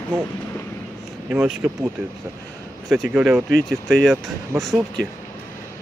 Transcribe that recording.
Ну, немножечко путаются. Кстати говоря, вот видите, стоят маршрутки.